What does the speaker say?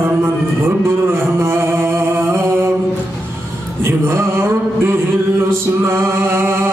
من هو بالرحمن لما به الحسنى.